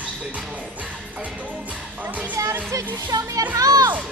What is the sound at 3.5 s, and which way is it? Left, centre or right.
Speech, right.